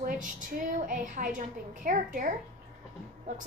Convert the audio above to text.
Switch to a high jumping character. Looks